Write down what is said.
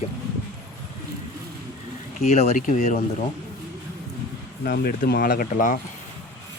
கீழே வரைக்கும் வேர் வந்துடும். நாம் எடுத்து மாலை கட்டலாம்.